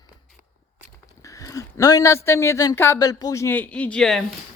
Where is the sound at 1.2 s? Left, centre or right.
Left.